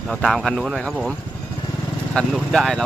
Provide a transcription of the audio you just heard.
เราตามคันนู้นไปครับผม คันนู้นได้เรา